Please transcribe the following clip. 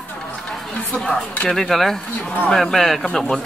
跟住呢個咧咩咩金玉滿。